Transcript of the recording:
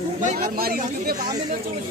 यार मारी यूट्यूब पे।